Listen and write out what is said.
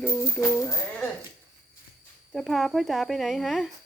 ดูดู จะพาพ่อจ๋าไปไหนฮะ?